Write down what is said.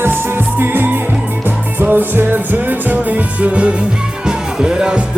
Wszystkim, co się w życiu liczy. Teraz.